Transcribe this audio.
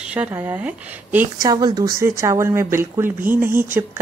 आया है। एक चावल दूसरे चावल में बिल्कुल भी नहीं चिपका।